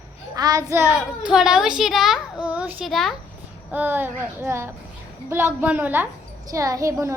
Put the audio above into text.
आज थोडा उशिरा उशिरा ब्लॉग बनवला, हे बनवला.